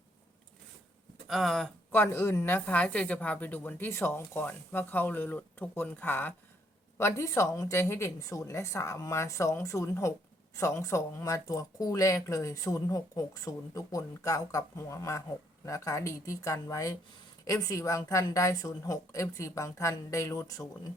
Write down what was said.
ก่อนอื่นนะคะเจจะพาไปดูวันที่ 2 ก่อนว่าเข้าหรือหลุดทุกคนค่ะ วันที่ 2 จะให้เด่น 0 และ 3 มา 206 22 มาตัวคู่แรกเลย 0660 ทุกคน9กับหัวมา 6 นะคะ ดีที่กันไว้ FC บางท่านได้ 06 FC บางท่านได้รูด0